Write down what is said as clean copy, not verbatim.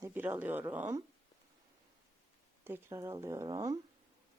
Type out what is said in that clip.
Bir alıyorum. Tekrar alıyorum.